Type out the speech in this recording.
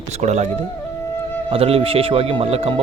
ಕಲ್ಪಿಸಿಕೊಡಲಾಗಿದೆ. ಅದರಲ್ಲಿ ವಿಶೇಷವಾಗಿ ಮಲ್ಲಕಂಬ.